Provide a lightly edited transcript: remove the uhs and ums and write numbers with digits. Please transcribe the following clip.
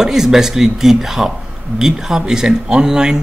What is basically GitHub? GitHub is an online